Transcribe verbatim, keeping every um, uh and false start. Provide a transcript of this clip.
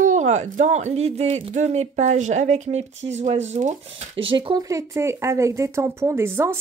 Dans l'idée de mes pages avec mes petits oiseaux, j'ai complété avec des tampons, des anciens.